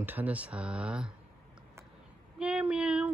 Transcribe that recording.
Ṭha nasa. Meow meow.